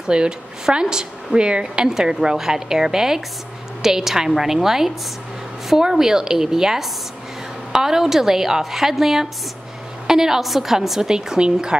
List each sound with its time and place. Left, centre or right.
0.0 s a woman's voice: right